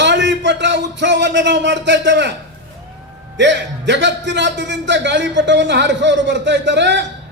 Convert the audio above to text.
ಗಾಳಿಪಟ ಉತ್ಸವವನ್ನು ನಾವು ಮಾಡ್ತಾ ಇದ್ದೇವೆ. ಜಗತ್ತಿನಾದ್ಯಂತ ಗಾಳಿಪಟವನ್ನು ಹಾರಿಸೋರು ಬರ್ತಾ ಇದ್ದಾರೆ.